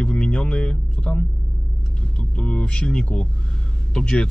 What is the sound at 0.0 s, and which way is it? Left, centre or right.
Speech, left.